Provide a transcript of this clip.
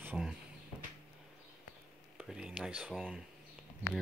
Phone. Pretty nice phone.